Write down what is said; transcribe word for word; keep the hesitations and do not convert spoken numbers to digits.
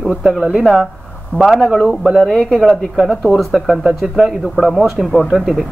ವೃತ್ತಗಳಲ್ಲಿನ ಬಾಣಗಳು ಬಲರೇಖೆಗಳ ದಿಕ್ಕನ್ನು ತೋರಿಸ್ತಕ್ಕಂಥ ಚಿತ್ರ. ಇದು ಕೂಡ ಮೋಸ್ಟ್ ಇಂಪಾರ್ಟೆಂಟ್ ಇದೆ.